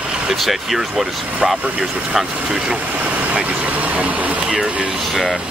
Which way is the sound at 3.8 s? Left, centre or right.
Right.